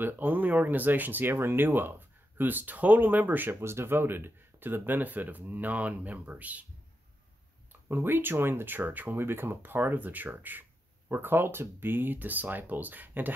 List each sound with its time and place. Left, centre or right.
0.0 s speech: right
7.9 s speech: right